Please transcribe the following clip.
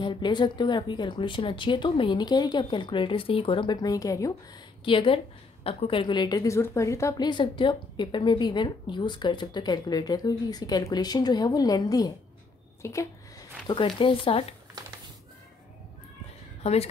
Help ले सकते हो अगर आपकी कैलकुलेशन अच्छी है तो। मैं ये नहीं कह रही कि आप कैलकुलेटर से ही करो, बट मैं ये कह रही हूँ कि अगर आपको कैलकुलेटर की ज़रूरत पड़ रही है तो आप ले सकते हो, आप पेपर में भी इवन यूज़ कर सकते हो कैलकुलेटर, क्योंकि इसकी कैलकुलेशन जो है वो लेंदी है। ठीक है, तो करते हैं स्टार्ट। हम इसका।